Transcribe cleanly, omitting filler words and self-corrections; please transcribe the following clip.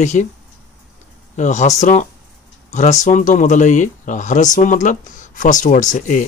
देखिए, ह्రస్వంతో మొదలయ్యే, హ్రస్వం मतलब फर्स्ट वर्ड से ए।